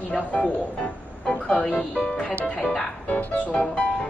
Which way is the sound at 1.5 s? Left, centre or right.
Left.